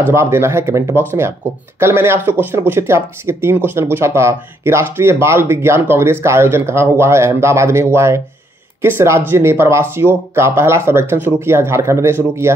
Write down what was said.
जवाब देना है कमेंट बॉक्स में आपको। कल मैंने आपसे क्वेश्चन पूछे थे, आप किसी के 3 क्वेश्चन पूछा था कि राष्ट्रीय बाल विज्ञान कांग्रेस का आयोजन कहाँ हुआ है? अहमदाबाद में हुआ है। किस राज्य ने प्रवासियों का पहला सर्वेक्षण शुरू किया? झारखंड ने शुरू किया।